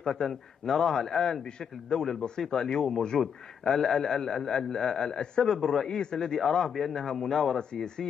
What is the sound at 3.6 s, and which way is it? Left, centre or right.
A man's voice, centre.